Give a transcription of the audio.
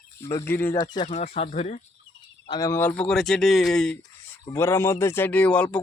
লগিয়ে নিয়ে যাচ্ছি এখন আর সাপ ধরে। আমি এখন অল্প করে চেটে এই বোরার মধ্যে চেটে অল্প।